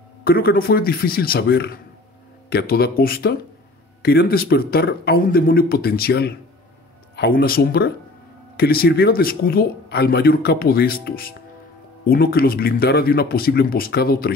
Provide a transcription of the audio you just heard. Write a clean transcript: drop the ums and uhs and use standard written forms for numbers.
Creo que no fue difícil saber que a toda costa querían despertar a un demonio potencial, a una sombra que le sirviera de escudo al mayor capo de estos, uno que los blindara de una posible emboscada o traición.